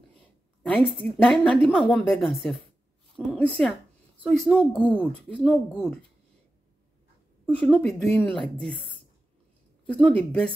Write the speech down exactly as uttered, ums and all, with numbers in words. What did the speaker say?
Na him still, na him, na the man wan beg am sef. Mm, you see am? So it's not good. It's not good. We should not be doing like this. It's not the best.